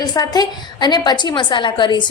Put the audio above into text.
સાથે અને પછી મસાલા કરીશું.